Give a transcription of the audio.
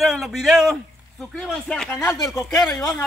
En los videos, suscríbanse al canal del Coquero y van a